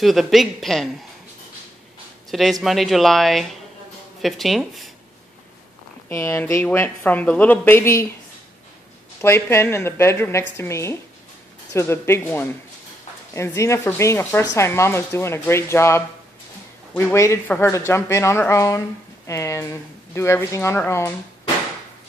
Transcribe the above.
To the big pen. Today's Monday, July 15th. And they went from the little baby playpen in the bedroom next to me to the big one. And Zena, for being a first-time mama, is doing a great job. We waited for her to jump in on her own and do everything on her own.